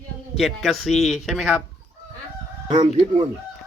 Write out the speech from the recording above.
7 กับ 4 ใช่ไหมครับ ห้ามผิดงวด